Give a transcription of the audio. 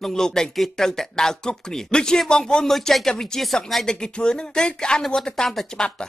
ក្នុងលោកដែលគេត្រូវតែដើរគ្រប់គ្នា។ ដូចជាបងប្អូនមើលចែកវិទ្យាសប្តាហ៍ដែលគេធ្វើហ្នឹង គេអនុវត្តទៅតាមតែច្បាប់។